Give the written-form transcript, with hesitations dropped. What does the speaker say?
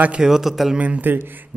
Quedó totalmente